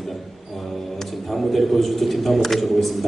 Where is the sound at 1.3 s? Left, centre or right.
Centre.